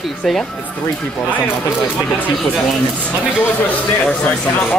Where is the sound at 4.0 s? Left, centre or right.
Centre.